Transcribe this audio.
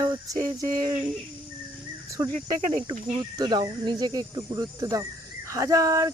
হচ্ছে যে শরীরটাকে না একটু গুরুত্ব দাও, নিজেকে একটু গুরুত্ব দাও। হাজার।